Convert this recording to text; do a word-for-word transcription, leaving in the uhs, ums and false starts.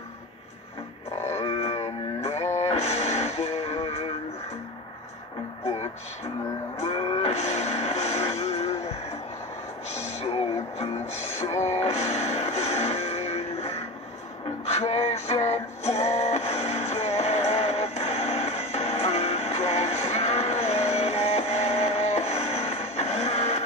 I am nothing, but you make me. So do something, 'cause I'm fucked up because you are.